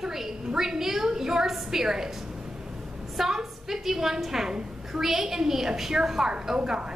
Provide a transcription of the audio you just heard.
3, renew your spirit. Psalms 51:10, create in me a pure heart, O God.